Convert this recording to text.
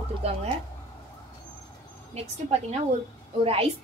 கொடுத்துருக்காங்க. நெக்ஸ்ட் பார்த்தீங்கன்னா ஒரு ஐஸ்.